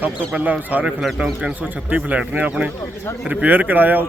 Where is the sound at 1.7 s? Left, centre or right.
Right.